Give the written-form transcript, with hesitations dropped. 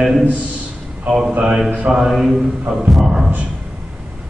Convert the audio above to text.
Tents of thy tribe apart.